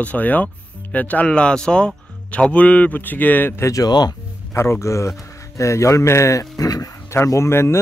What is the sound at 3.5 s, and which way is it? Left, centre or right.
Speech, left.